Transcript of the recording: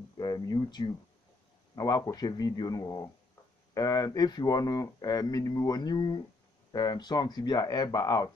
YouTube na wakɔhwɛ video no wɔ hɔ. Efi hɔ no, mewɔ new songs bi a ɛreba out.